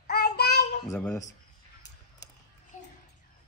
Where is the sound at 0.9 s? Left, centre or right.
Centre.